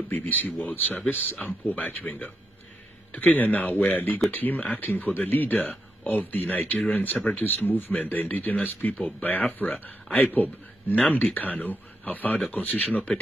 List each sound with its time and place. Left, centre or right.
0.1 s speech: left